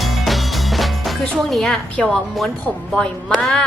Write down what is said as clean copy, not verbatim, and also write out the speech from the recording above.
คือช่วงนี้อะเพียวอะม้วนผมบ่อยมา